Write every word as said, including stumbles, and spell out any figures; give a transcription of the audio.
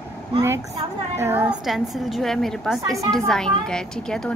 Next stencil जो है मेरे पास इस डिज़ाइन का है, ठीक है। तो।